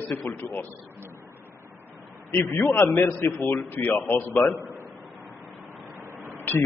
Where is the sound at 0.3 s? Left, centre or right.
Left.